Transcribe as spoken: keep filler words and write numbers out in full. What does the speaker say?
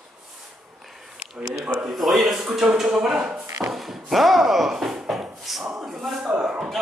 Oye, el cuartito. Oye, ¿no se escucha mucho acá afuera? No. No, esta madre está la roca.